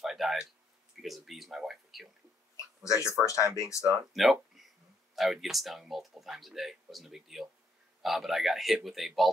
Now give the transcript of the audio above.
If I died because of bees, my wife would kill me. Was that your first time being stung? Nope. I would get stung multiple times a day. It wasn't a big deal. But I got hit with a ball.